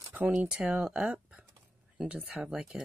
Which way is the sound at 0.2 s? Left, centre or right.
Right.